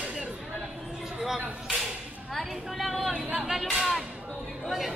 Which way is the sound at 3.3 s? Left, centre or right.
Centre.